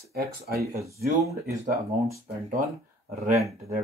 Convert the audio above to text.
X I assumed is the amount spent on rent. That